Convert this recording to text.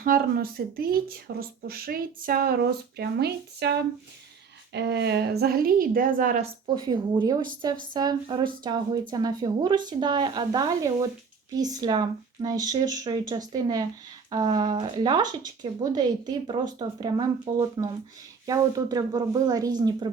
Гарно сидить, розпушиться, розпрямиться. Взагалі йде зараз по фігурі, ось це все розтягується, на фігуру сідає, а далі, от після найширшої частини ляшечки, буде йти просто прямим полотном. Я отут робила різні.